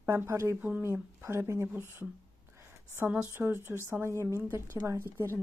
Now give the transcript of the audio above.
Ben parayı bulmayayım, para beni bulsun. Sana sözdür, sana yemindir ki verdiklerin.